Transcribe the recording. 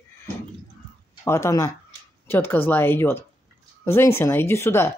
Вот она, тетка злая идет. Зенсина, иди сюда.